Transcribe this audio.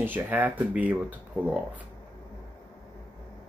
You have to be able to pull off.